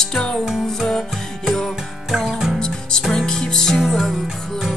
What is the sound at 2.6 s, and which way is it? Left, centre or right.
Music, centre.